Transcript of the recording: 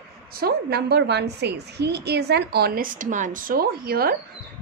So number 1 says he is an honest man. So here